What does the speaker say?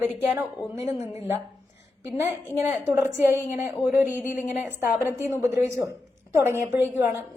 വിവരിക്കാനോ ഒന്നിനും നിന്നില്ല. പിന്നെ ഇങ്ങനെ തുടർച്ചയായി ഇങ്ങനെ ഓരോ രീതിയിൽ ഇങ്ങനെ സ്ഥാപനത്തിൽ നിന്ന് ഉപദ്രവിച്ചു തുടങ്ങിയപ്പോഴേക്കുമാണ്.